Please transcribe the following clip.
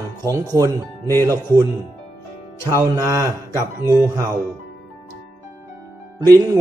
ของคนเนรคุณ ชาวนากับงูเห่า ลิ้น